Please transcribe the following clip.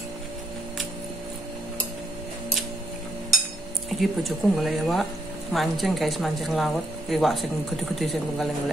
Iki bojoku golek iwak mancing guys, mancing laut, iwak sing gede-gede sing golek.